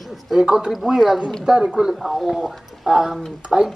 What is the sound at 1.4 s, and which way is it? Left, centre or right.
Speech, right.